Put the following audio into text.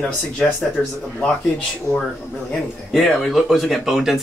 Suggest that there's a blockage or really anything? Yeah, we're always looking at bone density.